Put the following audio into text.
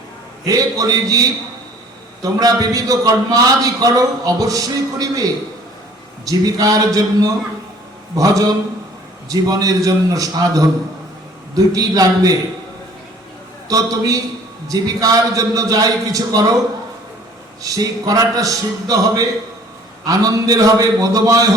হে কলিজীব, তোমরা বিবিধ কর্মাদি করো, অবশ্যই করিবে। জীবিকার জন্য ভজন, জীবনের জন্য সাধন, দুটি লাগবে। তো তুমি জীবিকার জন্য যাই কিছু করো, সেই করাটা সিদ্ধ হবে, আনন্দের হবে, মধুময়।